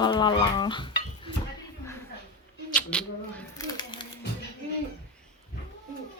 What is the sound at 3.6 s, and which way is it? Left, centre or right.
Crumpling, centre.